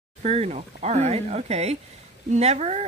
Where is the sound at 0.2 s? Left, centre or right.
Right.